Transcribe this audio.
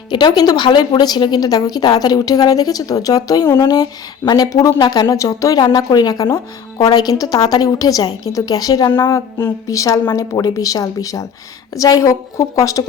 এটাও কিন্তু ভালোই পুড়েছিল, কিন্তু দেখো কি তাড়াতাড়ি উঠে গেল, দেখেছো তো? যতই উনুনে মানে পুড়ুক না কেন, যতই রান্না করি না কেন, কড়াই কিন্তু তাড়াতাড়ি উঠে যায়, কিন্তু গ্যাসের রান্না বিশাল মানে পড়ে বিশাল বিশাল। যাই হোক, খুব কষ্ট।